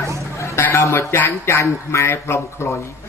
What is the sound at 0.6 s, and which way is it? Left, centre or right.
Music, left.